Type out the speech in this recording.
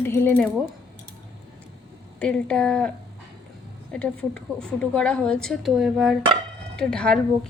ঢেলে নেব। তেলটা এটা ফুটো করা হয়েছে, তো এবার এটা ঢালবো।